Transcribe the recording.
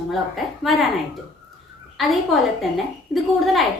പ്രശ്നങ്ങളൊക്കെ വരാനായിട്ട്. അതേപോലെ തന്നെ ഇത് കൂടുതലായിട്ട്